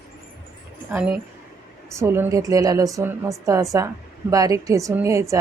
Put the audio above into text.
आणि सोलून घेतलेला लसूण मस्त असा बारीक ठेचून घ्यायचा.